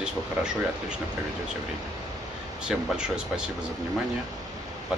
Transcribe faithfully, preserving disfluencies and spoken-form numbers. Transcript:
Здесь вы хорошо и отлично проведете время. Всем большое спасибо за внимание.